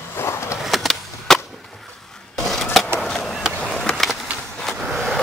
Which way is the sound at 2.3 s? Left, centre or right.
Centre.